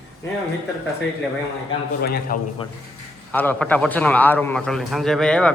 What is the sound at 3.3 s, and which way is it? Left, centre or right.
A man's voice, centre.